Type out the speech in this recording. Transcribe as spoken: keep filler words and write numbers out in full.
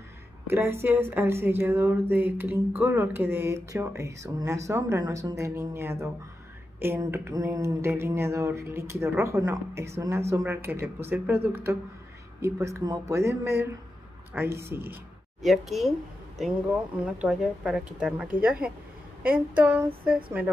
Gracias al sellador de Kleancolor, que de hecho es una sombra, no es un delineado en, en delineador líquido rojo, no, es una sombra al que le puse el producto y pues como pueden ver, ahí sigue. Y aquí tengo una toalla para quitar maquillaje, entonces me la